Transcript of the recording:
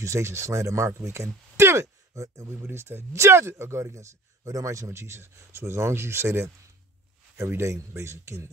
Accusation, slander, mockery, condemn it. And we release the judgment of God against it. By the mighty name of Jesus. So as long as you say that every day, basically,